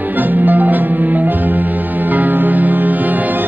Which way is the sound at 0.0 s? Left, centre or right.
Right.